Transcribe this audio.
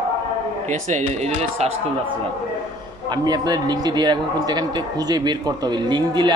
ঠিক আছে? এটা সার্চ করবেন আপনারা, আমি আপনাদের লিঙ্কটি দিয়ে রাখবো, কিন্তু এখান থেকে খুঁজে বের করতে হবে। লিঙ্ক দিলে।